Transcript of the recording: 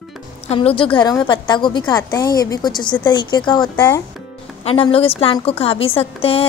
हम लोग जो घरों में पत्ता गोभी खाते हैं ये भी कुछ उसी तरीके का होता है। एंड हम लोग इस प्लांट को खा भी सकते हैं।